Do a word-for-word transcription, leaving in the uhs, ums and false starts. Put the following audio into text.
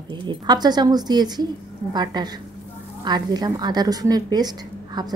Half চা চামচ দিয়েছি বাটার, আর দিলাম আদা রসুনের পেস্ট হাফ।